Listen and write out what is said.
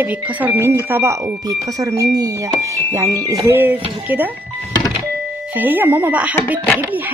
بيتكسر مني طبق وبيتكسر مني يعني ازاز وكده. فهي ماما بقى حبت تجيب لي.